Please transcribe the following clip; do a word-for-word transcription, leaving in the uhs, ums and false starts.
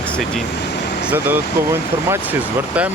Сидінь. За додатковою інформацією звертаємо.